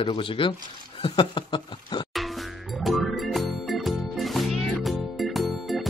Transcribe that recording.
이러고 지금.